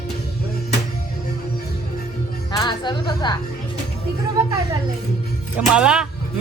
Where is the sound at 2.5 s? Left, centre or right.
Centre.